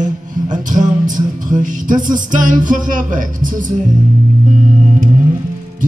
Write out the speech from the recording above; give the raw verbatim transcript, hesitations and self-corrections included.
Ein Traum zerbricht, es ist einfacher wegzusehen.